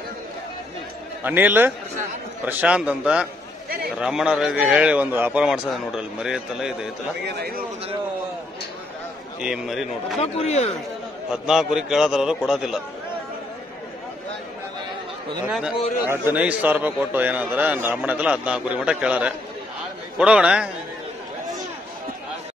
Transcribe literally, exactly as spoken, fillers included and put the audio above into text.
ಅನಿಲ್ ಪ್ರಶಾಂತ್ ಅಂತ ರಾಮಣ್ಣರಿಗೆ ಹೇಳಿ ಒಂದು ವ್ಯಾಪಾರ ಮಾಡ್ಸೋದ ನೋಡ್ರಿ. ಅಲ್ಲಿ ಮರಿ ಐತಲ್ಲ, ಇದು ಐತಲ್ಲ, ಈ ಮರಿ ನೋಡ್ರಿ. ಹದಿನಾಲ್ಕು ಕೇಳೋದ್ರವ್ರು ಕೊಡೋದಿಲ್ಲ. ಹದಿನೈದು ಸಾವಿರ ರೂಪಾಯಿ ಕೊಟ್ಟು ಏನಾದ್ರೆ ರಾಮಣ್ಣ ಐತಲ್ಲ ಹದಿನಾಲ್ಕು ಮಟ್ಟ ಕೇಳಾರೆ, ಕೊಡೋಣ.